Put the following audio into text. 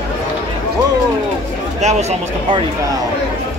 Whoa, that was almost a party foul.